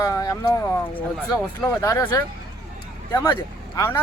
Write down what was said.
એમનો હોસલો વધાર્યો છે. તેમજ આવનાર